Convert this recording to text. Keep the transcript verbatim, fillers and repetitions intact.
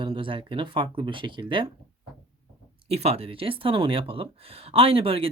Özelliklerini farklı bir şekilde ifade edeceğiz. Tanımını yapalım. Aynı bölgede.